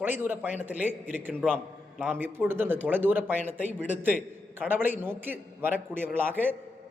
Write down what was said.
தொலைதூர பயணத்திலே இருக்கின்றோம். நாம் எப்பொழுது அந்த தொலைதூர பயணத்தை விடுத்து கடவுளை நோக்கி வரக்கூடியவர்களாக.